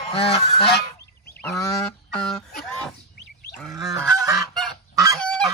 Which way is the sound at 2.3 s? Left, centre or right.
Centre.